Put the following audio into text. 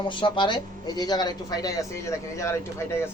সমস্যা পারে। এই যে এই জায়গাটা একটু ফাইটা গেছে, এই যে দেখেন এই জায়গাটা একটু ফাইটা গেছে।